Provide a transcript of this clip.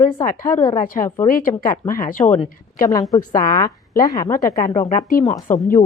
ริษัทท่าเรือราชาเฟอรี่จำกัดมหาชนกำลังปรึกษาและหามาตรการรองรับที่เหมาะสมอยู่